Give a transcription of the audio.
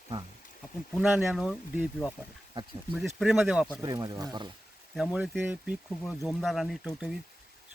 आपण पुन्हा nano DAP वापरला. म्हणजे स्प्रेमध्ये वापरला. स्प्रेमध्ये वापरला. त्यामुळे ते पीक खूप जोमदार आणि टवटवीत.